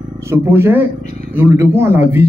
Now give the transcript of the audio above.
Ce projet, nous le devons à la vision.